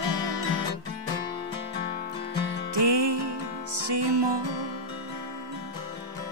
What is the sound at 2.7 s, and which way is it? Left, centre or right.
Music, right.